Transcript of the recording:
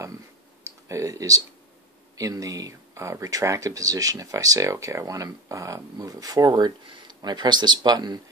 is in the retracted position. If I say, okay, I want to move it forward, when I press this button,